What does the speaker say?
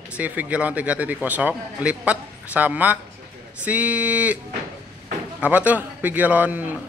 Si Vigilon 3.0 lipat sama si apa tuh Vigilon